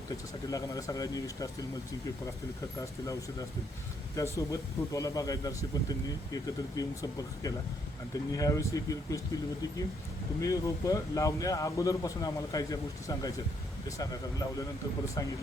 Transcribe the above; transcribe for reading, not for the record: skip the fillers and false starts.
त्याच्यासाठी लागणाऱ्या सगळ्या निविष्ठा असतील, मल्चिंग पेपर असतील, खतं असतील, औषधं असतील. त्याचसोबत फ्रूटवाला बागायतदारशी पण त्यांनी एकत्रित येऊन संपर्क केला आणि त्यांनी ह्यावेळेस एक रिक्वेस्ट केली होती की तुम्ही रोपं लावण्या अगोदरपासून आम्हाला काही ज्या गोष्टी सांगायच्या ते सांगा, कारण लावल्यानंतर परत सांगितलं.